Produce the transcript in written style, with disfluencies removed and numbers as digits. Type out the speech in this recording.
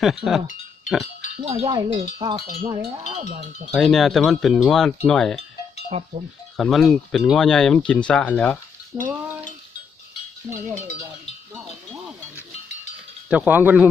เออ งัวยายเลิกพาเขามาแล้วบาดนี้ ไอ้เนี่ย แต่มันเป็นงัวน้อย ครับผม คันมันเป็นงัวใหญ่มันกินซะอันแหล้ว โอ้ย งัวยายเลิกบาดนี้มาเอามาบาดนี้ เจ้าของเพิ่น